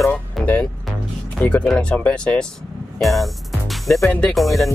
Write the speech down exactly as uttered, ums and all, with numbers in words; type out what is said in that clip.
And then, ikot nyo lang isang beses. Yan. Depende kung ilan.